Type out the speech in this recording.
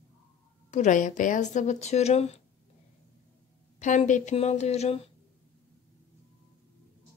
Buraya beyazla batıyorum. Pembe ipimi alıyorum.